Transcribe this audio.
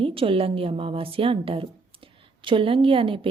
చొల్లంగి అమావాస్య అంటారు. చొల్లంగి అనే